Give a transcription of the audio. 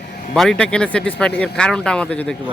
বাড়িটা কেন স্যাটিসফাইড, এর কারণটা আমাদের যদি একটু বলেন।